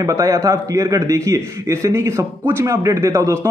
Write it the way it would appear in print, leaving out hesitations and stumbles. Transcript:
बताया था, आप क्लियर कट देखिए, ऐसे नहीं कि सब कुछ मैं अपडेट देता हूं दोस्तों।